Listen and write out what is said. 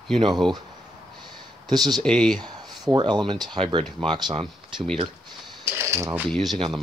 You know who. This is a 4-element hybrid Moxon, 2 meter, that I'll be using on the